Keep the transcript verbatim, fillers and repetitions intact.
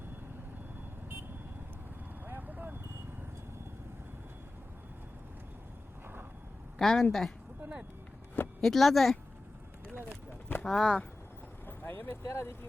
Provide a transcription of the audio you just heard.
काय म्हणताय? इथलाच आहे. हा. एम एस तेरा.